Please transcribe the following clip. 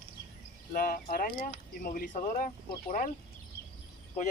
La araña inmovilizadora corporal.